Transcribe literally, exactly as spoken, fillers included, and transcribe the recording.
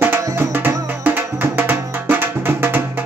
(no speech)